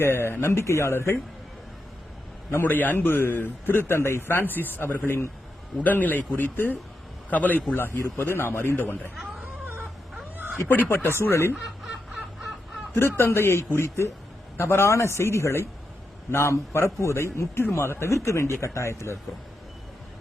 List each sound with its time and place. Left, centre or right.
0.0 s speech: left
2.6 s a man's voice: left
5.7 s a man's voice: left
10.3 s cat: right
10.8 s speech: left
11.6 s snicker: centre
13.0 s speech: left